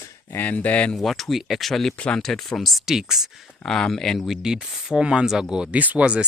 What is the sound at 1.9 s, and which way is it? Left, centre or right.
Speech, centre.